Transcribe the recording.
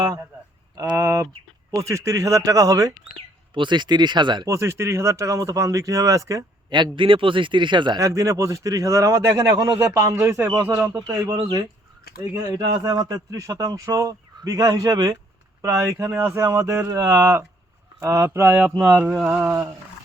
25-30 হাজার টাকা হবে। 25-30 হাজার। 25-30 হাজার টাকা মতো পান বিক্রি হবে আজকে। একদিনে 25-30 হাজার? একদিনে 25-30 হাজার। আমার দেখেন এখনো যে পান রয়েছে এবছর অন্তত এই বড় যে এটা আছে আমার 33% বিঘা হিসেবে প্রায় এখানে আছে আমাদের প্রায় আপনার।